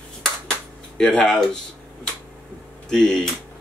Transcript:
It has the